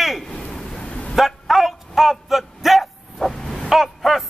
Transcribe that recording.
That out of the death of her